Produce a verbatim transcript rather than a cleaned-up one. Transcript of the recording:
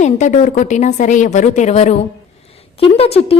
ఎంత డోర్ కొట్టినా సరే ఎవరూ తెరవరు. కింద చిట్టి.